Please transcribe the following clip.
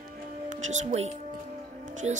Just wait. Just.